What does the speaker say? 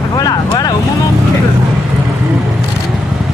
Voilà, au moment où on peut.